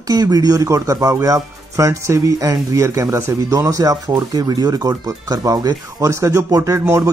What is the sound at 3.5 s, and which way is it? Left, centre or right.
Speech, right.